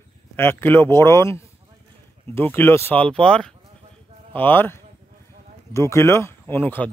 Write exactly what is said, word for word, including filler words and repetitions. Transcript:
এক kilo boron, দু kilo sulphur আর দু কিলো অনুখাদ্য।